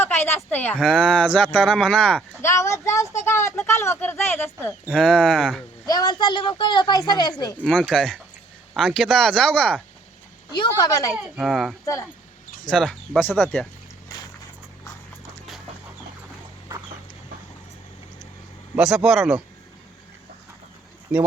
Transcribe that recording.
काय जास्त या. हा, जाताना म्हणा. गावात जाऊस तर गावात कालवा करत जायचं असतं. हा. देवाला चाललं मग कळलं पाहिजे सगळ्याच. मग काय, अंकिता जाऊ का? येऊ का म्हणायचं. हा. चला. चला, बसा तात्या, बसा पोरानो.